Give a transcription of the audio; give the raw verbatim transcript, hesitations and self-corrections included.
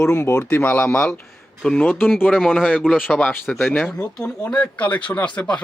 Showroom ভর্তি মালামাল। তো নতুন করে মনে হয় এগুলো সব আসছে, তাই না? নতুন অনেক কালেকশন আসছে।